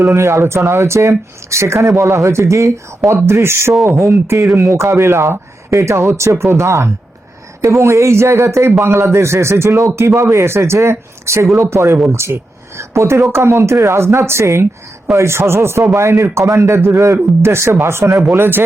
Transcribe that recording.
নিয়ে আলোচনা হয়েছে। সেখানে বলা হয়েছে কি, অদৃশ্য হুমকির মোকাবেলা, এটা হচ্ছে প্রধান। এবং এই জায়গাতেই বাংলাদেশ এসেছিল, কিভাবে এসেছে সেগুলো পরে বলছি। প্রতিরক্ষা মন্ত্রী রাজনাথ সিং ওই সশস্ত্র বাহিনীর কমান্ডারদের উদ্দেশ্যে ভাষণে বলেছে।